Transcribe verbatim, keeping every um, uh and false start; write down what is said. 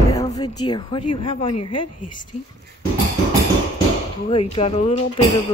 Belvedere, what do you have on your head, Hastings? Boy, you got a little bit of a